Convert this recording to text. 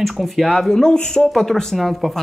Confiável, não sou patrocinado para falar.